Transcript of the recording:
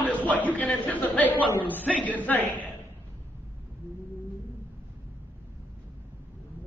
Is what you can anticipate what singing saying.